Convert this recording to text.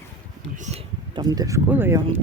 Ось там, де школа, я вам.